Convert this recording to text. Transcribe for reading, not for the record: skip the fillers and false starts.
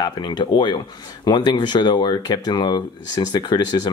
Happening to oil. One thing for sure though, are kept in low since the criticism.